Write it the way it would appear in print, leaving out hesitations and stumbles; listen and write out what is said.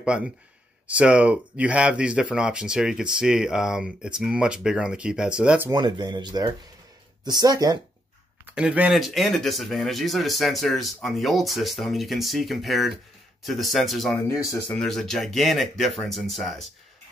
Button. So you have these different options here. You can see it's much bigger on the keypad. So that's one advantage there. The second, an advantage and a disadvantage. These are the sensors on the old system, and you can see compared to the sensors on the new system, there's a gigantic difference in size.